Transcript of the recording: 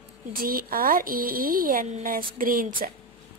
GREENS, greens.